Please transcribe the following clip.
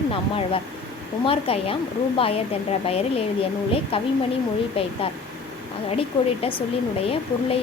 Nammalvar. Umar Khayyam ரூபாயத் என்ற பெயரில் எழுதிய நூலை கவிமணி மொழிபெயர்த்தார். அடிக்கோடிட்ட சொல்லினுடைய பொருளை.